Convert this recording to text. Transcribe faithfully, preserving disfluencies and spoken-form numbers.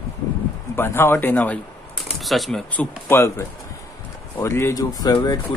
बनावट है ना भाई, सच में सुपर है। और ये जो फेवरेट।